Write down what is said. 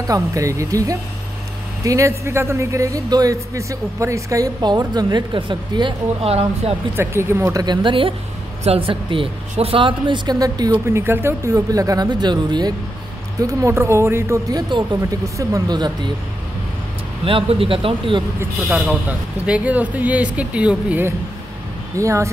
काम करेगी, ठीक है। 3 HP का तो नहीं करेगी, 2 HP से ऊपर इसका ये पावर जनरेट कर सकती है और आराम से आपकी चक्की की मोटर के अंदर ये चल सकती है। और साथ में इसके अंदर TOP निकलते हैं और TOP लगाना भी ज़रूरी है क्योंकि motor over heat होती है तो ऑटोमेटिक उससे बंद हो जाती है। मैं आपको दिखाता हूँ TOP किस प्रकार का होता है। तो देखिए दोस्तों, ये इसकी TOP है, ये यहाँ से।